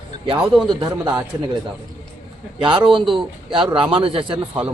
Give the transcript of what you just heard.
ಯಾವುದೋ ಒಂದು ಧರ್ಮದ ಆಚರಣೆಗಳಿದ್ದಾವೆ. ಯಾರೋ ಒಂದು ಯಾರು ರಾಮಾನುಜಾಚಾರ್ಯನ ಫಾಲೋ.